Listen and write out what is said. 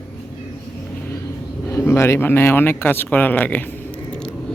বাড়ি মানে অনেক কাজ করা লাগে।